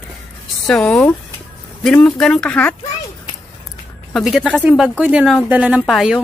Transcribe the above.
So, di naman ganun ka-hot. Mabigat na kasi yung bag ko, hindi na magdala ng payong.